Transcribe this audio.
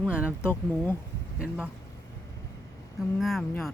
เนื้อน้ำตกหมู เห็นบ่ งามๆ ยอด